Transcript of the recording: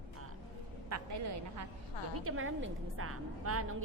ตักได้เลยนะคะ ค่ะ เดี๋ยวพี่จะมานับ1 ถึง 3ว่าน้อง